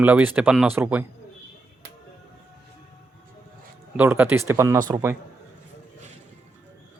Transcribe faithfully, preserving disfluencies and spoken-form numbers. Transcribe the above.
वीस ते पन्नास रुपये. दोडका तीस ते पन्नास रुपये.